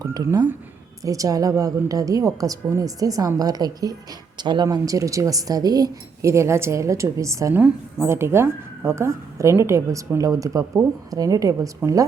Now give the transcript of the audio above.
అనుకుంటున్నా. ఇది చాలా బాగుంటుంది. ఒక్క స్పూన్ వేస్తే సాంబార్లకి చాలా మంచి రుచి వస్తుంది. ఇది ఎలా చేయాలో చూపిస్తాను. మొదటిగా ఒక 2 టేబుల్ స్పూన్ల ఉద్దిపప్పు, 2 టేబుల్ స్పూన్ల.